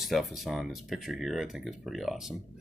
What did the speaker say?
Stuff is on this picture here. I think is pretty awesome.